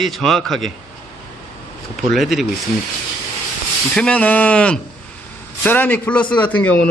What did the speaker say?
정확하게 도포를 해드리고 있습니다. 표면은 세라믹 플러스 같은 경우는.